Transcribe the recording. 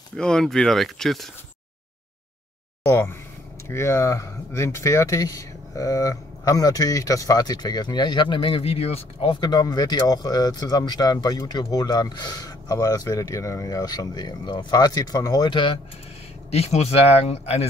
Und wieder weg. Tschüss. So, wir sind fertig. Haben natürlich das Fazit vergessen. Ja, ich habe eine Menge Videos aufgenommen, werde die auch zusammenschneiden, bei YouTube hochladen, aber das werdet ihr dann ja schon sehen. So, Fazit von heute. Ich muss sagen, eine